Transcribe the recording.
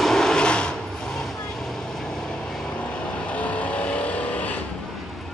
(no speech)